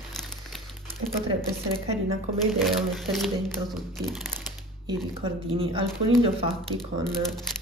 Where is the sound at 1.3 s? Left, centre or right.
Right.